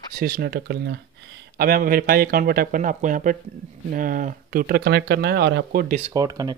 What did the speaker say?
Switch network करना है। अब यहाँ पर वेरीफाई अकाउंट पर टैप करना, आपको यहाँ पर ट्विटर कनेक्ट करना है और आपको डिस्कॉर्ड कनेक्ट।